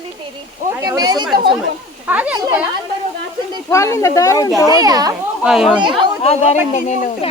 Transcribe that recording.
Okay, ಮೇಲಿಂದ ಹೋಗುವ. ಅಲ್ಲಿಂದ ದಾರಿ ಉಂಟು. ಅಯ್ಯೋ. ಆ ದಾರಿಯಿಂದ ಮೇಲೆ ಹೋಗು.